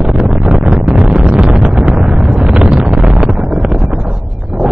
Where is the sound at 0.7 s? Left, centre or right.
Centre.